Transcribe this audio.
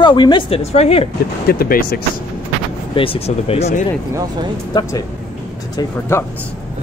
Bro, we missed it. It's right here. Get the basics. Basics of the basics. You don't need anything else, right? Duct tape. To tape our ducts.